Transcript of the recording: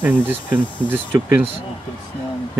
And these two pins.